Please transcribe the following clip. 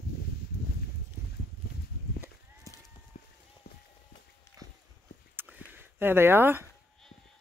There they are.